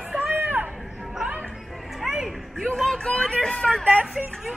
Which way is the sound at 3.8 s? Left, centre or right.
Right.